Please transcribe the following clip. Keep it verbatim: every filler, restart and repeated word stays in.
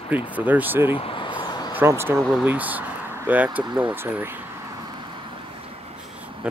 For their city, Trump's gonna release the active military.